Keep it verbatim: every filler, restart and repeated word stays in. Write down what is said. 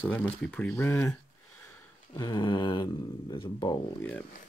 So that must be pretty rare. And there's a bowl, yeah.